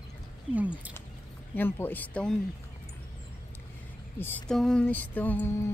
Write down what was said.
Yan po, stone. Stone, stone.